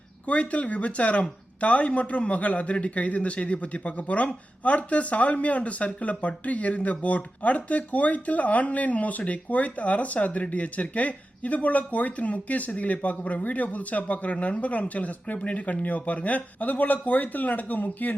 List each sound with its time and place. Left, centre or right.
0.3 s speech: left